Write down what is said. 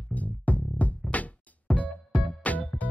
(no speech)